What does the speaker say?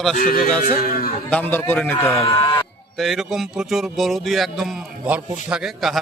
করার সুযোগ আছে, দাম দর করে নিতে হবে। তো এইরকম প্রচুর গরু দিয়ে একদম ভরপুর থাকে।